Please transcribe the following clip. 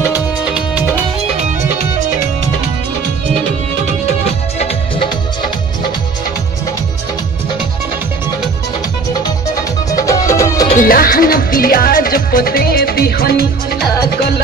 लहंगा बियाज पदे दिहनी लागल।